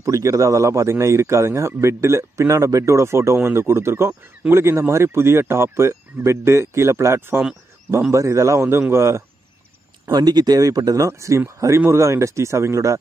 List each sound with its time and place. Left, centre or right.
0.0 s a man's voice: right
8.1 s a man's voice: right
10.1 s speech: right
11.1 s a man's voice: right